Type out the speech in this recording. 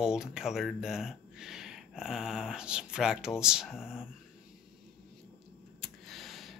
Gold colored fractals.